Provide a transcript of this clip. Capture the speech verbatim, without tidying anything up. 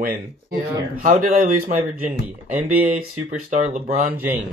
Win. Yeah. How did I lose my virginity? N B A superstar LeBron James.